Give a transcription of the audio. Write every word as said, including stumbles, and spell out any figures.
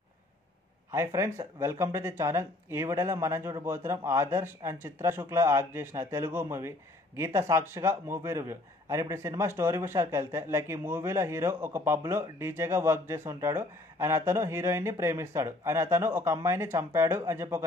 Hi friends, welcome to the channel. ఈ వీడియోలో మనం చూడబోతున్నాం Adarsh and Chitra Shukla act చేసిన తెలుగు మూవీ గీత సాక్షిగా movie review. And ఇప్పుడు సినిమా స్టోరీ విషయానికి వెళ్తే, లైక్ ఈ మూవీలో హీరో ఒక పబ్లో డీజేగా వర్క్ చేస్తుంటాడు. అండ్ అతను హీరోయిన్ని ప్రేమిస్తాడు. అండ్ అతను ఒక అమ్మాయిని చంపాడు అని చెప్పి ఒక.